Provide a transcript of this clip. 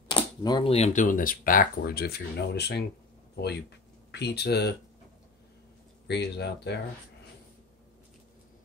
Normally I'm doing this backwards, if you're noticing. All you pizza readers out there.